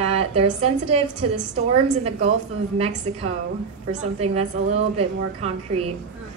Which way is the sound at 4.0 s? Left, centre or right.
Centre.